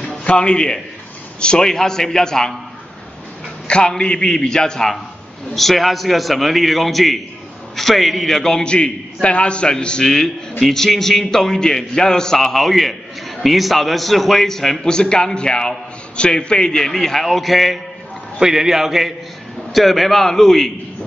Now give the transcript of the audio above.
抗力点，所以它谁比较长？抗力臂比较长，所以它是个什么力的工具？费力的工具，但它省时，你轻轻动一点，比较有扫好远。你扫的是灰尘，不是钢条，所以费点力还 OK，费点力还 OK。这个没办法录影。